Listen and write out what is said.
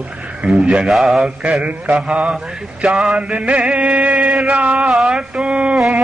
जगा कर कहा चांद ने रातों।